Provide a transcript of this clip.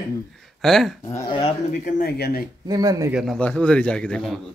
है? हाँ, आपने भी करना है क्या? नहीं। नहीं, मैं नहीं करना, बस उधर ही जाके देखूंगा।